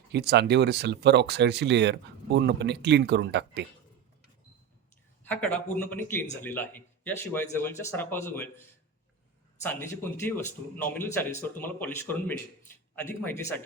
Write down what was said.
ही चांदीवरील sulphur ऑक्साईडची layer पूर्णपणे clean करून टाकते. हा कडा पूर्णपणे क्लीन झालेला आहे. याशिवाय जवळच्या सराफाजवळ चांदीची कोणतीही वस्तू नॉमिनल चार्जेसवर तुम्हाला पॉलिश करून मिळेल. अधिक माहितीसाठी.